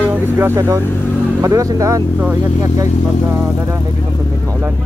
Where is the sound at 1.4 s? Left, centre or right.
Right.